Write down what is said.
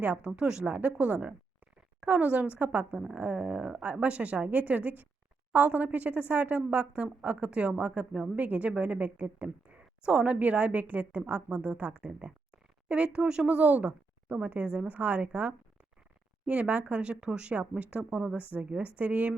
Yaptığım turşularda kullanırım. Kavanozlarımızı kapaklarını baş aşağı getirdik. Altına peçete serdim. Baktım akıtıyor mu akıtmıyor mu. Bir gece böyle beklettim. Sonra bir ay beklettim akmadığı takdirde. Evet, turşumuz oldu. Domateslerimiz harika. Yine ben karışık turşu yapmıştım. Onu da size göstereyim.